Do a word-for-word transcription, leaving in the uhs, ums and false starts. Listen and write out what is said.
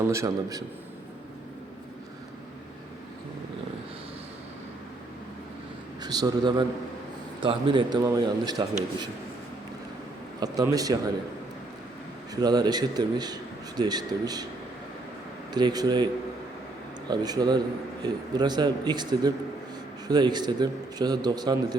Yanlış anlamışım. Şu soruda ben tahmin ettim ama yanlış tahmin etmişim. Atlamış ya hani. Şuralar eşit demiş. Şu da eşit demiş. Direkt şurayı abi şuralar e, burası x dedim. Şurada x dedim. Şurası doksan dedim.